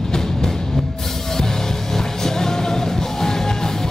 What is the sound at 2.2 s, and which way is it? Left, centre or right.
Music, centre.